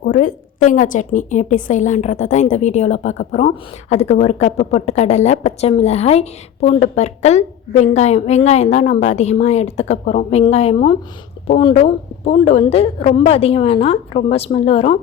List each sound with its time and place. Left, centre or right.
0.0 s a woman's voice: left